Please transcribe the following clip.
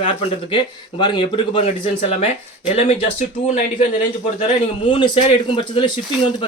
வேர் பண்ணுறதுக்கு. பாருங்க, எப்படி இருக்கு பாருங்க டிசைன்ஸ் எல்லாமே. எல்லாமே ஜஸ்ட் 295 அந்த ரேஞ்ச் பொறுத்தவரை. நீங்கள் மூணு சேரீ எடுக்கும் பட்சத்தில் ஷிப்பிங் வந்து.